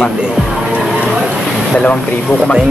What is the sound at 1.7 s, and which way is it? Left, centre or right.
Speech, left.